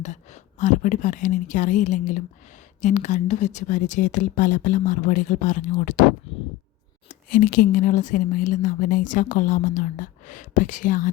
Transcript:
മറുപടി പറയാൻ എനിക്കറിയില്ലെങ്കിലും ഞാൻ കണ്ടുവച്ച പരിചയത്തിൽ പല പല മറുപടികൾ പറഞ്ഞു കൊടുത്തു. എനിക്കിങ്ങനെയുള്ള സിനിമയിൽ നിന്ന് അഭിനയിച്ചാൽ കൊള്ളാമെന്നുണ്ട്. പക്ഷേ.